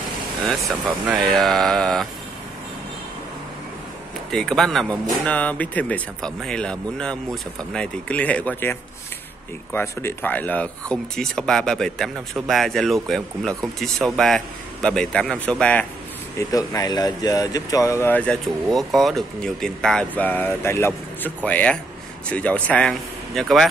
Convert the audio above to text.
Đó, sản phẩm này thì các bác nào mà muốn biết thêm về sản phẩm hay là muốn mua sản phẩm này thì cứ liên hệ qua cho em. Thì qua số điện thoại là 0963 378 563, Zalo của em cũng là 0963 378 563. Thì tượng này là giúp cho gia chủ có được nhiều tiền tài và tài lộc, sức khỏe, sự giàu sang nha các bác.